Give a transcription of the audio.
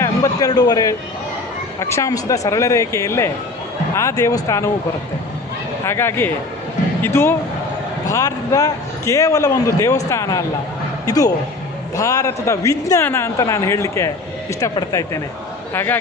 82.5 ಅಕ್ಷಾಂಶದ ಸರಳ ರೇಖೆಯಲ್ಲೇ ಆ ದೇವಸ್ಥಾನವೂ ಬರುತ್ತೆ. ಹಾಗಾಗಿ ಇದು ಭಾರತದ ಕೇವಲ ಒಂದು ದೇವಸ್ಥಾನ ಅಲ್ಲ, ಇದು ಭಾರತದ ವಿಜ್ಞಾನ ಅಂತ ನಾನು ಹೇಳಲಿಕ್ಕೆ ಇಷ್ಟಪಡ್ತಾ ಇದ್ದೇನೆ. ಹಾಗಾಗಿ.